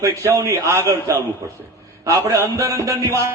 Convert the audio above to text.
અપેક્ષાઓની આગળ ચાલવું પડશે. આપણે અંદર અંદરની વાત.